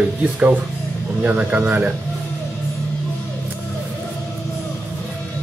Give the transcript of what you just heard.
Дисков у меня на канале.